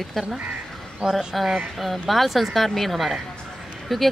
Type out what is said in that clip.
करना और बाल संस्कार मेन हमारा है, क्योंकि।